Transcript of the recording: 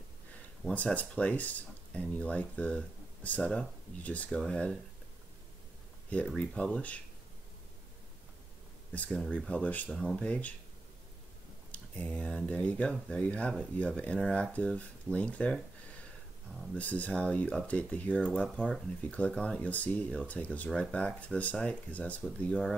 Once that's placed and you like the setup, you just go ahead, hit republish. It's going to republish the home page. And there you go. There you have it. You have an interactive link there. This is how you update the hero web part, and if you click on it, you'll see it'll take us right back to the site because that's what the URL.